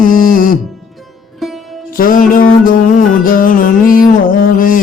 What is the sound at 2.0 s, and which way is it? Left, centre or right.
Music, left.